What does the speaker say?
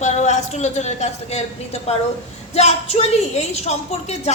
পারো, অ্যাস্ট্রোলজারের কাছ থেকে হেল্প নিতে পারো যে অ্যাকচুয়ালি এই সম্পর্কে।